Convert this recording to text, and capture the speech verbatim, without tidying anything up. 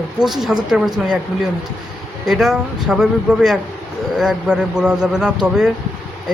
পঁচিশ হাজার টাকা পাইছিলাম এক মিলিয়ন। এটা স্বাভাবিকভাবে এক একবারে বলা যাবে না, তবে।